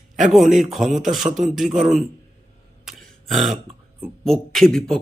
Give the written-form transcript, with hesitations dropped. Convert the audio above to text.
এখন এর ক্ষমতা স্বতন্ত্রীকরণ পক্ষে বিপক্ষে।